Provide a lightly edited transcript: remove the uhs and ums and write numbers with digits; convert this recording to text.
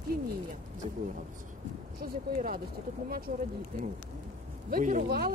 Сп'яніння. З якої радості? Що з якої радості? Тут нема чого радіти. Ну, Ви керували.